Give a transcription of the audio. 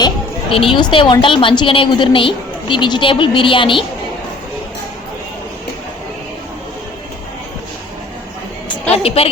తిని చూస్తే వంటలు మంచిగానే కుదిరినాయి. ఇది వెజిటేబుల్ బిర్యానీ. గట్టి.